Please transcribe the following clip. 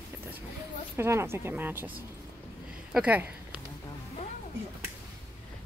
Get this one. Because I don't think it matches. Okay.